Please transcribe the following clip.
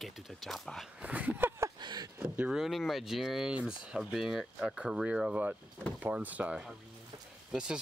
Get to the chopper. You're ruining my dreams of being a career of a porn star. This is